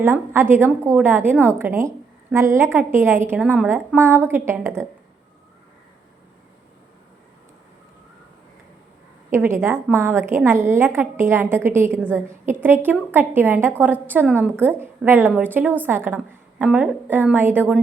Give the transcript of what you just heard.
വെള്ളം അധികം കൂടാതെ നോക്കണേ, നല്ല കട്ടിയിലായിരിക്കണം നമ്മൾ മാവ് കിട്ടേണ്ടത്. ഇവിടെ ഇതാ മാവൊക്കെ നല്ല കട്ടിയിലാണ് കിട്ടിയിരിക്കുന്നത്. ഇത്രയ്ക്കും കട്ടി വേണ്ട, കുറച്ചൊന്ന് നമുക്ക് വെള്ളമൊഴിച്ച് ലൂസാക്കണം. നമ്മൾ മൈദ കൊണ്ട്.